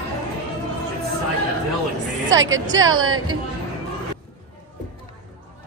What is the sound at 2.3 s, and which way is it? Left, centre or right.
Speech, right.